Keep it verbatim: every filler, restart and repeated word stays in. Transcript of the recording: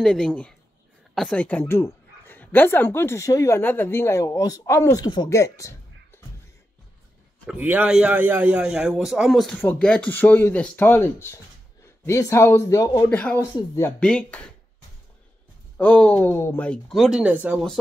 Anything as I can do. Guys, I'm going to show you another thing I was almost to forget. Yeah, yeah, yeah, yeah, yeah. I was almost to forget to show you the storage. This house, the old houses, they are big. Oh my goodness, I was